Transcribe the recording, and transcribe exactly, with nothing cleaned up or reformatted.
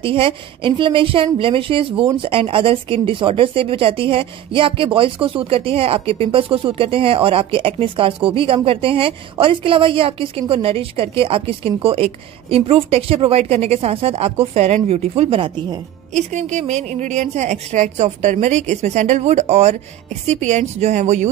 है। Inflammation, blemishes, wounds and other skin disorder से भी बचाती है। ये आपके बॉइल्स को सूद करती है, आपके पिंपल्स को सूद करते हैं और आपके एक्ने स्कार्स को भी कम करते हैं। और इसके अलावा ये आपकी स्किन को नरिश करके आपकी स्किन को एक improve texture provide करने के साथ साथ आपको fair and beautiful बनाती है। इस क्रीम के मेन इंग्रेडिएंट्स हैं extracts of turmeric, इसमें सैंडलवुड और एक्सिपिएंट्स जो हैं वो यूज।